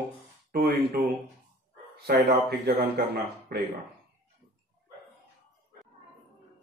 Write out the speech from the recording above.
2 into side of hexagon करना पड़ेगा।